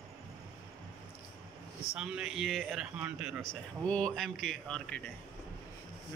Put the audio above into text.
सामने ये रहमान टेरेस है, वो MK arcade है।